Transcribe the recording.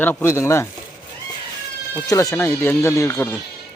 ஏன்னா புரியுதுங்களா? உச்சலட்சணம் இது எங்கேருந்து இருக்கிறது?